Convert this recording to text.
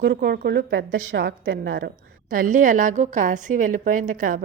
ముగ్గురు కొడుకులు పెద్ద షాక్ తిన్నారు. తల్లి ఎలాగూ కాశీ వెళ్ళిపోయింది కాబట్టి.